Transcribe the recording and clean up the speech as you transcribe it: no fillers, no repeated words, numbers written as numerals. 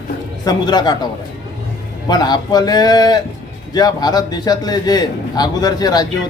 समुद्राकाठावर आहे. पण आपले ज्या भारत देशातले जे अगोदरचे राज्य होते.